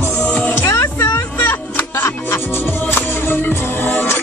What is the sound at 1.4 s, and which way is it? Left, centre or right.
Music, left.